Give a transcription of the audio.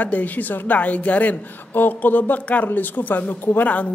Hadda heshiis hordhac ay gaareen oo qodobo qaar la isku fahmay, kuwana aan.